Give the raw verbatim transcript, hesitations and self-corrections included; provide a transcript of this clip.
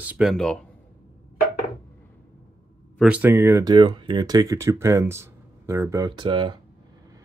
Spindle. First thing you're gonna do, you're gonna take your two pins. They're about uh,